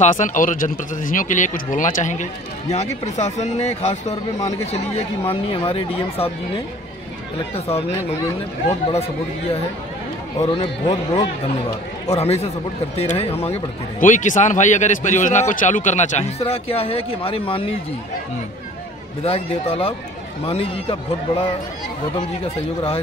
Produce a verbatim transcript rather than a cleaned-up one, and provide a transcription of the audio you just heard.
प्रशासन और जनप्रतिनिधियों के लिए कुछ बोलना चाहेंगे? यहाँ के प्रशासन ने खासतौर पे मान के चलिए कि माननीय हमारे डीएम साहब जी ने, कलेक्टर साहब ने, लोगों ने बहुत बड़ा सपोर्ट किया है और उन्हें बहुत बहुत धन्यवाद और हमेशा सपोर्ट करते रहें, हम आगे बढ़ते रहें। कोई किसान भाई अगर इस परियोजना को चालू करना चाहे। दूसरा क्या है कि हमारे माननीय जी विधायक देवतालाब माननीय जी का बहुत बड़ा गौतम जी का सहयोग रहा है।